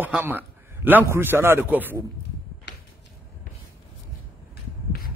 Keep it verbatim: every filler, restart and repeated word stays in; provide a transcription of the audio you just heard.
Hummer, Land Cruiser na ade kɔ afuom.